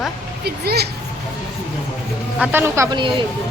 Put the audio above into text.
Pizza. आता नको, आपण येऊ.